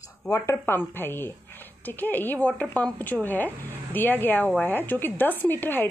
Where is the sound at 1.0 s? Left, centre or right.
Left.